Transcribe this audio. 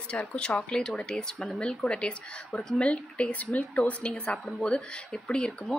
இருக்கும். சாக்லேட்டோட டேஸ்ட், அந்த மில்கோட டேஸ்ட், ஒரு milk taste, milk toast நீங்கள் சாப்பிடும்போது எப்படி இருக்குமோ.